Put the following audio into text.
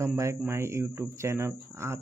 Welcome back my YouTube channel. आप।